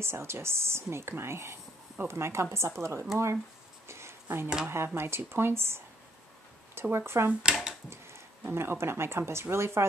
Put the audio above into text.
So I'll just open my compass up a little bit more. I now have my 2 points to work from. I'm going to open up my compass really far.